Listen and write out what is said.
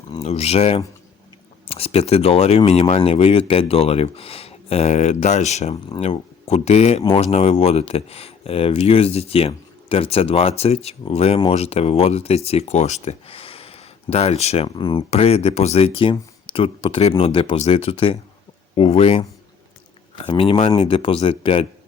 Вже з 5 доларів, мінімальний вивід 5 доларів. Далі, куди можна виводити? В USDT TRC20 ви можете виводити ці кошти. Далі, при депозиті тут потрібно депозитити. Увы, мінімальний депозит 5.